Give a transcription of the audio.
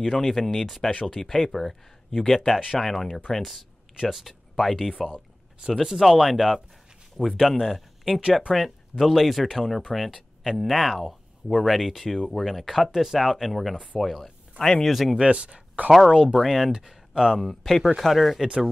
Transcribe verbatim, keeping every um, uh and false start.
You don't even need specialty paper. You get that shine on your prints just by default. So this is all lined up. We've done the inkjet print, the laser toner print, and now we're ready to, we're gonna cut this out and we're gonna foil it. I am using this Carl brand um, paper cutter. It's a